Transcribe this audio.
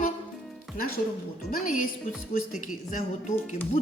Нашу роботу. У мене є ось такі заготовки.